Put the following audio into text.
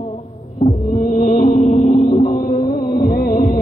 سینه.